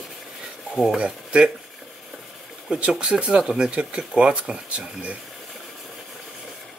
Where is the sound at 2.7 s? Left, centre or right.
Centre.